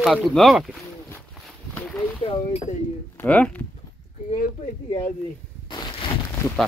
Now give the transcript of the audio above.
Tá tudo não, Marquinhos? Hã? Chutar.